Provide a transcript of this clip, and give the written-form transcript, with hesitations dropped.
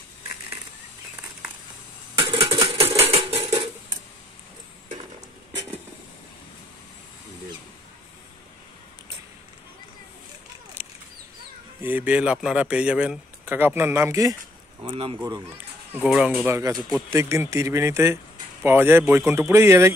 এই বেল আপনারা পেয়ে যাবেন। কাকা আপনার নাম কি? আমার নাম গৌরাঙ্গ। গৌরাঙ্গদার কাছে প্রত্যেক দিন ত্রিবেণীতে পাওয়া যায়, বৈকুণ্ঠপুরে।